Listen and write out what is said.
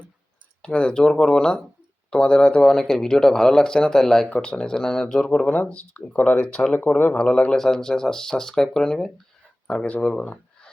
ঠিক আছে, জোর করবো না। তোমাদের হয়তো অনেকের ভিডিওটা ভালো লাগছে না, তাই লাইক করছো না, এই জন্য আমি জোর করবো না। করার ইচ্ছা হলে করবে, ভালো লাগলে সাবস্ক্রাইব করে নেবে, আর কিছু বলবো না।